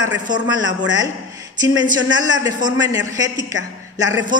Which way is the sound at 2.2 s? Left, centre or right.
Centre.